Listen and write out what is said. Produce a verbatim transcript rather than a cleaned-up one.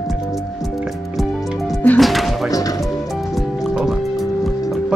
Okay. Hold on.